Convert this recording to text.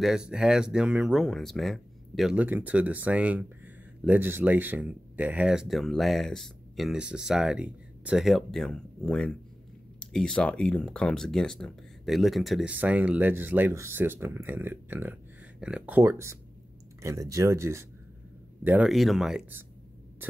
That has them in ruins, man. They're looking to the same legislation that has them last in this society to help them when Esau Edom comes against them. They look into the same legislative system and the courts and the judges that are Edomites.